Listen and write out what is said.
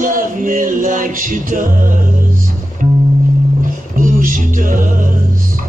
Love me like she does. Ooh, she does.